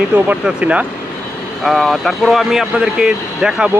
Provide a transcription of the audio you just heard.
নিতেও পারতেছি না। তারপরেও আমি আপনাদেরকে দেখাবো।